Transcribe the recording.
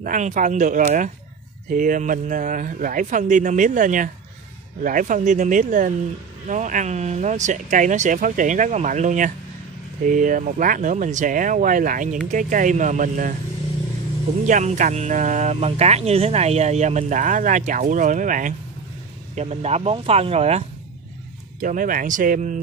Nó ăn phân được rồi á thì mình rải phân dynamite lên nha. Rải phân dynamite lên nó ăn, cây nó sẽ phát triển rất là mạnh luôn nha. Thì một lát nữa mình sẽ quay lại những cái cây mà mình cũng dăm cành bằng cát như thế này và mình đã ra chậu rồi mấy bạn, và mình đã bón phân rồi á, cho mấy bạn xem.